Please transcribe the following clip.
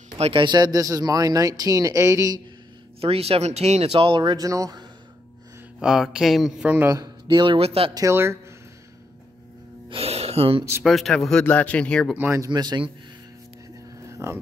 Like I said, this is my 1980 317. It's all original. Came from the dealer with that tiller. It's supposed to have a hood latch in here, but mine's missing.